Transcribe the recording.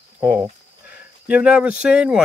Oh, you've never seen one.